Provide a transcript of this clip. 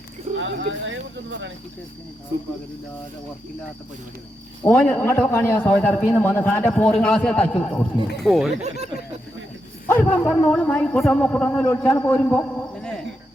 ഓന് ഇങ്ങോട്ടോ കാണിയാ സൗദി അറബിന്ന് വന്ന് കാന്റെ പോറിങ് ക്ലാസ്സിൽ തച്ചു കൊടുത്തു. ഒരു പമ്പറിനോളുമായി കൂട്ടമോ കൂട്ടമോ ഒളിച്ചാണ് പോരുമ്പോ.